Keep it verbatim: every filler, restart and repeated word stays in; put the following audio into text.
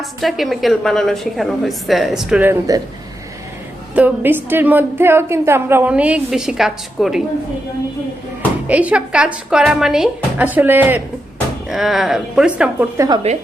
পাঁচটা কেমিক্যাল বানানো শেখানো হয়েছে স্টুডেন্টদের। তো বৃষ্টির মধ্যেও কিন্তু আমরা অনেক বেশি কাজ করি। এইসব কাজ করা মানে আসলে পরিশ্রম করতে হবে।